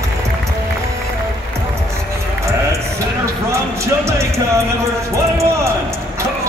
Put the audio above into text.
At center from Jamaica, number 21,